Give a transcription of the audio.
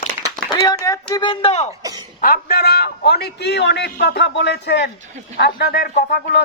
প্রিয় নেতৃবৃন্দ, আপনারা অনেকেই অনেক কথা বলেছেন, আপনাদের কথাগুলো।